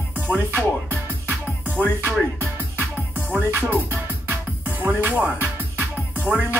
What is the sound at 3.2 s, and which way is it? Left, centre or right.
Music, centre.